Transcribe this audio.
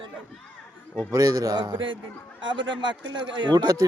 ಒಬ್ಬರೇ ಇದ್ರಾ? ಒಬ್ಬರೇ ಇದ್ದೀನಿ. ಅವರ ಮಕ್ಕಳು. ಊಟ.